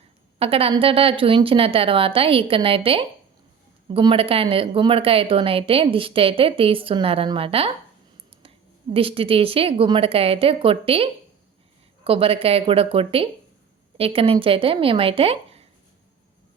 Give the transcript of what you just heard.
అక్కడ అంతటా చూపించిన తర్వాత ఇక్కడనైతే గుమ్మడికాయతోనైతే దిష్టి అయితే తీస్తున్నారనమాట. దిష్టి తీసి గుమ్మడికాయ అయితే కొట్టి, కొబ్బరికాయ కూడా కొట్టి ఇక్కడి నుంచి అయితే మేమైతే.